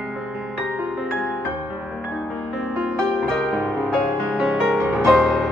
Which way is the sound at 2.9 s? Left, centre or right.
Centre.